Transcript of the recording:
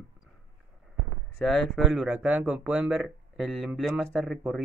Se va a ver feo el huracán. Como pueden ver, el emblema está recorrido.